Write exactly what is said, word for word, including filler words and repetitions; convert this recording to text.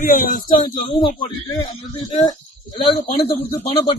ரெஸ்டாரண்ட்ல ரூமை போட்டுக்கிட்டு அங்க இருந்துக்கிட்டு எல்லாருக்கும் பணத்தை கொடுத்து பணம்.